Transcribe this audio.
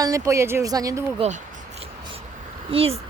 Pojedzie już za niedługo. I